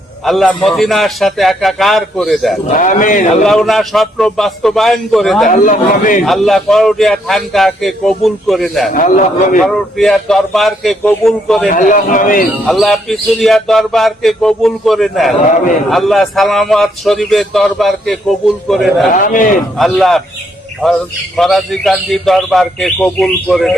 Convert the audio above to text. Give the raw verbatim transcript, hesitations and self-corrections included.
আল্লাহ মদিনার সাথে একাকার করে দেন। আমিন। আল্লাহ ওনার স্বপ্ন বাস্তবায়ন করে দেন। আল্লাহ আমিন। আল্লাহ করটিয়া খানকাকে কবুল করে নেন। আল্লাহ আমিন। করটিয়া দরবারকে কবুল করে নেন। আল্লাহ আমিন। আল্লাহ পিছুরিয়া দরবারকে কবুল করে নেন। আমিন। আল্লাহ সালামত শরীফের দরবারকে কবুল করে নেন। আমিন। আল্লাহ ফরাজিকান্দি দরবারকে কবুল করে নেন।